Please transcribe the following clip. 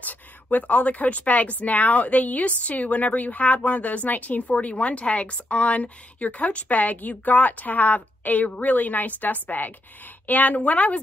With all the Coach bags now, they used to, whenever you had one of those 1941 tags on your Coach bag, you got to have a really nice dust bag. And when I was